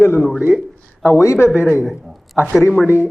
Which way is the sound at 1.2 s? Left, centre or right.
Left.